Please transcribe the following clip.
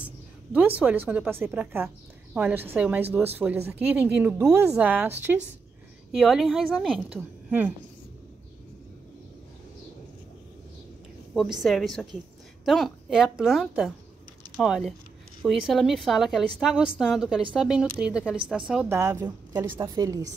Duas folhas quando eu passei pra cá. Olha, já saiu mais duas folhas aqui, vem vindo duas hastes e olha o enraizamento. Observe isso aqui. Então, é a planta, olha, por isso ela me fala que ela está gostando, que ela está bem nutrida, que ela está saudável, que ela está feliz.